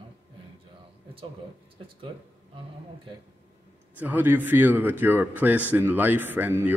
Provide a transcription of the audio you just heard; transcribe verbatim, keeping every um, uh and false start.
And um, it's all good. It's, it's good. Uh, I'm okay. So how do you feel about your place in life and your